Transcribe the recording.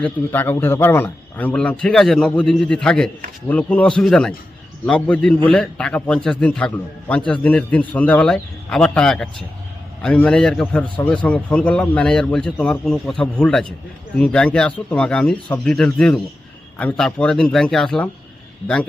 তুমি টাকা উঠাতে পারবে না। আমি বললাম ঠিক আছে, 90 দিন যদি থাকে। বললো কোনো অসুবিধা নাই। 90 দিন বলে টাকা 50 দিন থাকলো। 50 দিনের দিন সন্ধ্যাবেলায় আবার টাকা কাটছে। আমি ম্যানেজারকে ফের সঙ্গে সঙ্গে ফোন করলাম। ম্যানেজার বলছে তোমার কোনো কথা ভুল আছে, তুমি ব্যাংকে আসো, তোমাকে আমি সব ডিটেলস দিয়ে দেবো। আমি তারপরের দিন ব্যাংকে আসলাম। ব্যাংকে।